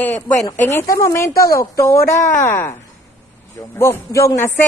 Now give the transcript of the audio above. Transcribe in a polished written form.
Bueno, en este momento, doctora Yonacé.